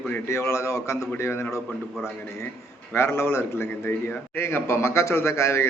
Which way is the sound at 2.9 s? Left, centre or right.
Left.